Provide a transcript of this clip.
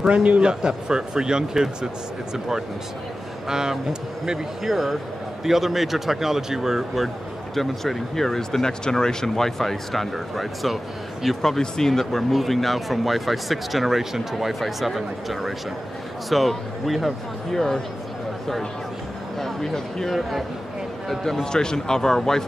Brand new laptop. For young kids, it's important. Maybe here, the other major technology we're demonstrating here is the next generation Wi-Fi standard, right? So you've probably seen that we're moving now from Wi-Fi 6 generation to Wi-Fi 7 generation. So we have here, a demonstration of our Wi-Fi.